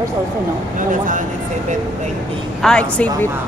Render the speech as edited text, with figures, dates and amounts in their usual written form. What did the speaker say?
Also, no? No, that's an exhibit painting. Ah, exhibit.